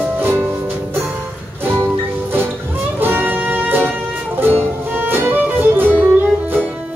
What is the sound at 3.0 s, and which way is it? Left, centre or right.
Music, right.